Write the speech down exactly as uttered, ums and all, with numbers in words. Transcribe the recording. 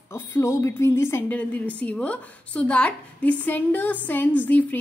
flow between the sender and the receiver, so that the sender sends the frame.